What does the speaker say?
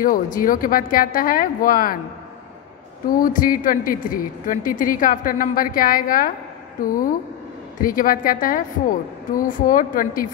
0 0 के बाद क्या आता है? 1 2 3 23, 23 का आफ्टर नंबर क्या आएगा? 2 3 के बाद क्या आता है? 4 2 4 24।